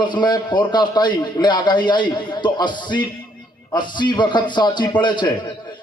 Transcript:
મેં ફોરકાસ્ટ આવી, એટલે આગાહી આવી, તો 80 વખત સાચી પડે છે.